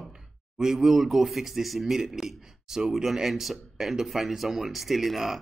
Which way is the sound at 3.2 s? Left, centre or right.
Centre.